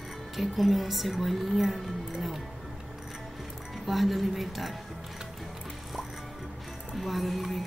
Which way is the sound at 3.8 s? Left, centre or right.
Centre.